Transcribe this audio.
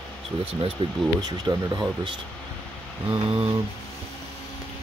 So we got some nice big blue oysters down there to harvest.